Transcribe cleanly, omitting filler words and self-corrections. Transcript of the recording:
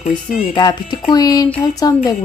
있습니다. 비트코인 8,100.